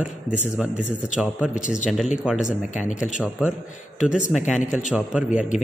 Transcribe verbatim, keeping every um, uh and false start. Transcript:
This is one, this is the chopper which is generally called as a mechanical chopper. To this mechanical chopper we are giving